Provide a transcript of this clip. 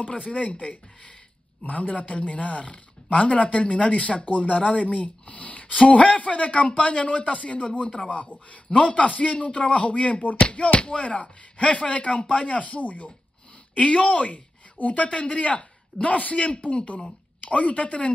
Presidente, mándela a terminar. Mándela a terminar y se acordará de mí. Su jefe de campaña no está haciendo el buen trabajo. No está haciendo un trabajo bien, porque yo fuera jefe de campaña suyo. Y hoy usted tendría, no 100 puntos, no. Hoy usted tendría